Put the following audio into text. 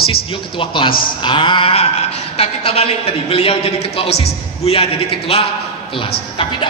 OSIS, dia ketua kelas. Tapi terbalik tadi, beliau jadi ketua OSIS, Buya jadi ketua kelas. Tapi tidak.